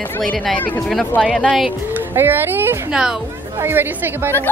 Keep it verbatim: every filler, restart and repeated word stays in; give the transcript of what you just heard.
It's late at night because we're gonna fly at night. Are you ready? No. Are you ready to say goodbye to